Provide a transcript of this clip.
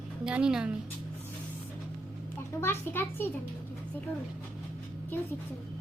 জানি না আমি। এতবার শেখাচ্ছি, জানি না, শেখাও না, কেউ শিখছে না।